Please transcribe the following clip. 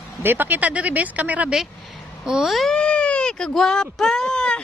Be, pakita diri be sa camera be. Uy, kagwapa.